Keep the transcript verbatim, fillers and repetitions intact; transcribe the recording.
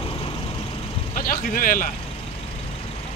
เขาจะเอาขึ้นยังไงล่ะ